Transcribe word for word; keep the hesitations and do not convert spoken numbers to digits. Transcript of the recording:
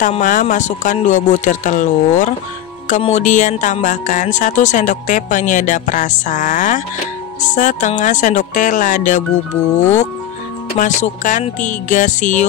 Pertama, masukkan dua butir telur, kemudian tambahkan satu sendok teh penyedap rasa, setengah sendok teh lada bubuk, masukkan tiga siung.